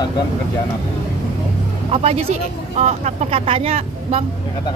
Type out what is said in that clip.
Instagram pekerjaan aku. Apa aja sih perkataannya, Bang? Ya, kata.